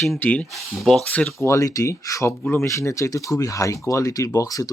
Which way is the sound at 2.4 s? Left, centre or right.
Left.